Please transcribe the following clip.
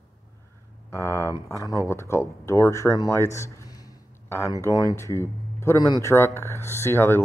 I don't know what to call it, door trim lights. I'm going to put them in the truck, see how they